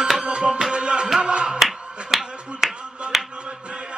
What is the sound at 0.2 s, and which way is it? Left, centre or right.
Music, right.